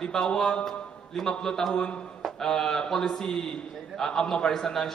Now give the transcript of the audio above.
Di bawah 50 tahun polisi UMNO Barisan.